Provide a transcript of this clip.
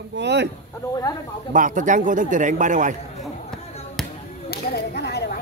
Bạc tay trắng của Đức Từ Thiện bay ra ngoài.